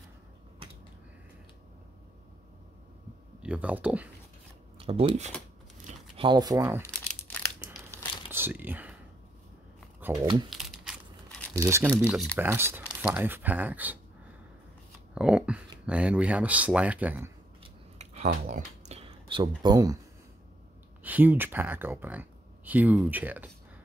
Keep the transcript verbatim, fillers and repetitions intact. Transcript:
Yveltal, I believe. Holofoil. Let's see. Cold. Is this gonna be the best five packs? Oh, and we have a Slaking holo. So boom. Huge pack opening. Huge hit.